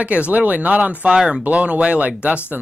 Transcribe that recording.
Is literally not on fire and blown away like dust in